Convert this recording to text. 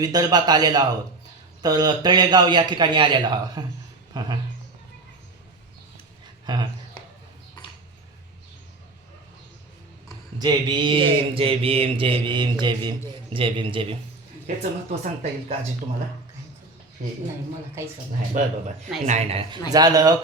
विदर्भात आलेलो आहोत, तर तळेगाव या ठिकाणी आलेलो आहोत. जय भीम, जय भीम, जय भीम, जय भीम, जय भीम, जय भीम. ह्याचं महत्त्व सांगता येईल का आजी तुम्हाला? नाही, मला काहीच नाही. बरं बरं बरं. नाही. नाही नाही, झालं.